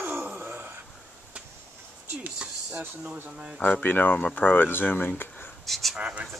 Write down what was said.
Jesus. That's the noise I made. I hope you know I'm a pro at zooming. Alright, make that.